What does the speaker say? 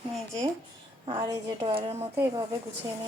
এই যে, আর এই যে ড্রয়ারের মতো এভাবে গুছিয়ে নিয়ে।